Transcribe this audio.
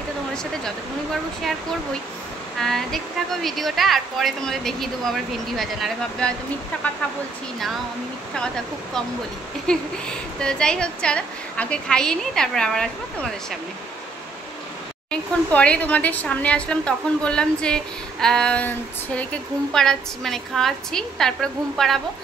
তো তোমাদের সাথে যতটুকুনি পারবো শেয়ার করবোই। দেখতে থাকো ভিডিওটা, আর পরে তোমাদের দেখিয়ে দেবো আবার ভেন্ডি ভাজা। নাহলে ভাববে হয়তো মিথ্যা কথা বলছি, না আমি মিথ্যা কথা খুব কম বলি। তো যাই হোক চলো আগে খাইয়ে নিই, তারপর আবার আসবো তোমাদের সামনে। অনেকক্ষণ পরে তোমাদের সামনে আসলাম, তখন বললাম যে ছেলেকে ঘুম পাড়াচ্ছি, মানে খাওয়াচ্ছি, তারপরে ঘুম পাড়াবো।